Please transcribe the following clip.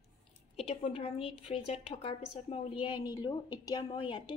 এইটো 15 মিনিট ফ্ৰিজত থকাৰ পিছত মই উলিয়াই আনিলোঁ। এতিয়া মই ইয়াতে।